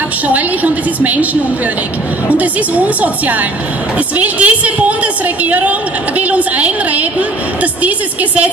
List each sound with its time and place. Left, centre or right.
0.3 s a woman's voice: right